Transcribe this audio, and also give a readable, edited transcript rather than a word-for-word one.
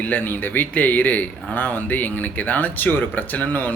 இல்லை நீ இந்த வீட்டிலே இரு, ஆனால் வந்து எங்களுக்கு ஏதாச்சும் ஒரு பிரச்சனைன்னு.